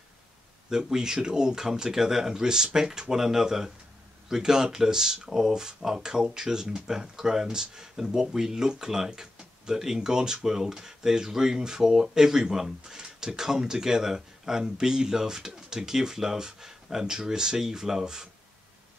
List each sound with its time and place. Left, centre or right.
0.7 s speech: centre